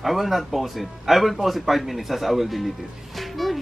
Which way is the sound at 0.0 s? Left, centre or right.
Centre.